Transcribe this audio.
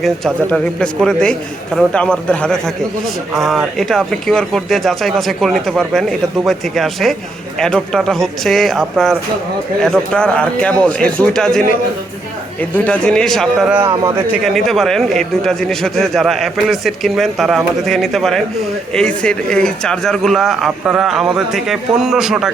কিন্তু চার্জারটা রিপ্লেস করে দেই, কারণ ওটা আমাদের হাতে থাকে। আর এটা আপনি কিউআর কোড দিয়ে যাচাই বাছাই করে নিতে পারবেন। এটা দুবাই থেকে আসে। অ্যাডপ্টারটা হচ্ছে আপনার অ্যাডপ্টার আর কেবল, এই দুইটা জিনিস আপনারা আমাদের থেকে নিতে পারেন। এই দুইটা জিনিস হচ্ছে যারা অ্যাপেলের সেট কিনবেন তারা আমাদের থেকে নিতে পারেন। এই সেট, এই চার্জারগুলা আপনারা আমাদের থেকে 1500 টাকা।